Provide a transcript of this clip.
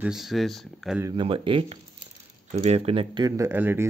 This is LED number 8. So we have connected the LEDs.